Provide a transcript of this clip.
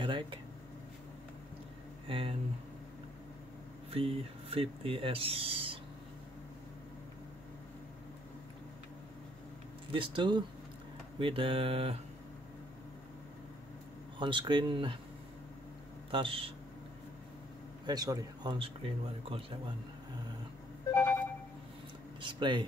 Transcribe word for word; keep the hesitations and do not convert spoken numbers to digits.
Direct and V fifty S. These two with the on-screen touch, eh, sorry, on-screen, what do you call that one, uh, display.